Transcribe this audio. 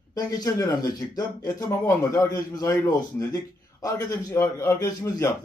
Ben geçen dönemde çıktım. Tamam olmadı. Arkadaşımız hayırlı olsun dedik. Arkadaşımız yaptı.